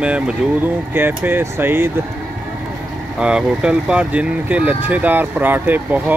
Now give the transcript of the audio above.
मैं मौजूद हूँ कैफ़े सईद होटल पर, जिनके लच्छेदार पराठे बहुत।